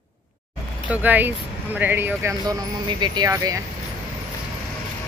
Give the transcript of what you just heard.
तो गाइस हम रेडी हो गए, हम दोनों मम्मी बेटी आ गए हैं।